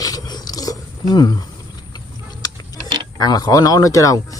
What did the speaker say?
Ăn là khỏi nói nữa chứ đâu.